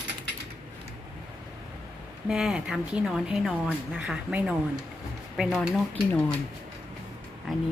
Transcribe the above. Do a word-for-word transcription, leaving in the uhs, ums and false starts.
แม่ทำที่นอนให้นอนนะคะ ไม่นอน ไปนอนนอกที่นอน อันนี้